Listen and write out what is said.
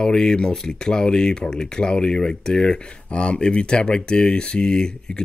Mostly cloudy, partly cloudy right there. If you tap right there, you see you could